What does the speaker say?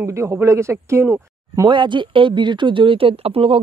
Video হ'বলৈ গৈছে, কিয়নো মই আজি এই ভিডিঅ'টোৰ জৰিয়তে আপোনালোকক।